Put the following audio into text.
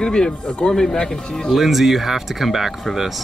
It's gonna be a gourmet mac and cheese. Lindsay, you have to come back for this.